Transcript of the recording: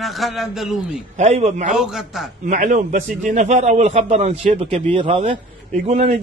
اخذ عند لومي. أيوه معلوم. أو قطع. معلوم، بس يجي نفر أول خبر عن شيب كبير هذا يقول أنا.